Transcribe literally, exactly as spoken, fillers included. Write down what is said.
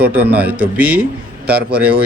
ছোট নয়, তো বি, তারপরে ওই।